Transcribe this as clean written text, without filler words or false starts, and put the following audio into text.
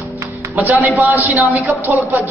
ꯃꯆꯥꯅꯤꯄꯥ ꯑꯁꯤꯅ ꯃꯤꯀꯞ ꯊꯣꯛꯂꯛꯄ꯫